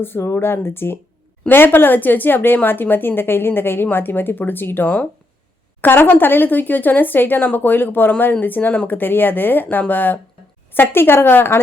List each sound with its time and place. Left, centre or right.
0.0 s a woman's voice: left
10.8 s a woman's voice: left